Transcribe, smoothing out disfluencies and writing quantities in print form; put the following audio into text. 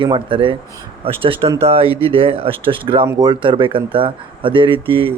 ಮಾಡ್ತಾರೆ. ಅಷ್ಟಷ್ಟಂತ ಇದಿದೆ, ಅಷ್ಟಷ್ಟು gram gold ತರಬೇಕಂತ. ಅದೇ ರೀತಿ.